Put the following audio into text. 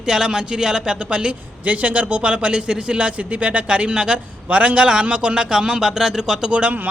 Jagtial, Mancherial, Peddapalli, Jayashankar Bhupalpally, Sircilla, Siddipet, Karimnagar, Warangal, Hanamkonda, Khammam, Bhadradri Kothagudem,